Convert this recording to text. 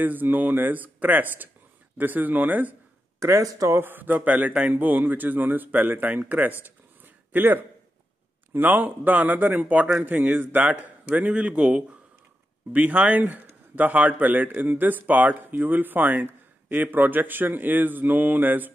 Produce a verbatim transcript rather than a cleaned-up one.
Is known as crest. This is known as crest of the palatine bone, which is known as palatine crest. Clear? Now the another important thing is that when you will go behind the hard palate, in this part you will find a projection is known as